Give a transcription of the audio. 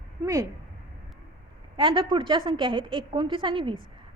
मिळेल. यानंतर पुढच्या संख्या आहेत 29 आणि 20.